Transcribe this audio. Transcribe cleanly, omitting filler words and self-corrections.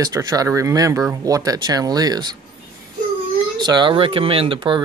Or try to remember what that channel is. So I recommend the program.